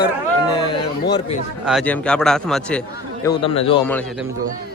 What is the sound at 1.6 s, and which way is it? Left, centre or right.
Speech, centre.